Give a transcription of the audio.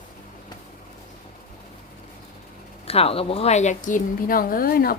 ข้าวก็บ่ค่อยอยากกินพี่น้องเอ้ยเนาะ.